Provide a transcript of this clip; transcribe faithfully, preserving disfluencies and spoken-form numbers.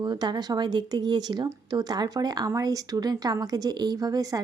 তারা সবাই দেখতে গিয়েছিল। তো তারপরে আমার এই স্টুডেন্টরা আমাকে যে এইভাবে।